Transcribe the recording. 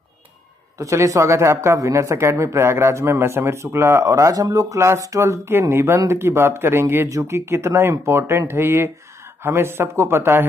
तो चलिए, स्वागत है आपका विनर्स एकेडमी प्रयागराज में। मैं समीर शुक्ला और आज हम लोग क्लास 12 के निबंध की बात करेंगे, जो कि कितना इम्पोर्टेंट है ये हमें सबको पता है।